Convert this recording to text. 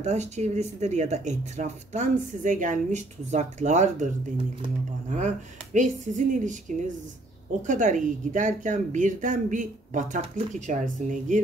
Arkadaş çevresidir ya da etraftan size gelmiş tuzaklardır deniliyor bana. Ve sizin ilişkiniz o kadar iyi giderken birden bir bataklık içerisine.